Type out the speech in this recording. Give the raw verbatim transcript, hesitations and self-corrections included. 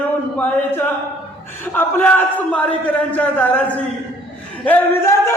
येऊन मायेच्या आपल्याच मारेकऱ्यांच्या दाराशी हे विधाता.